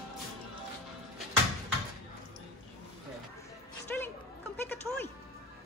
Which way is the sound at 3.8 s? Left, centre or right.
Centre.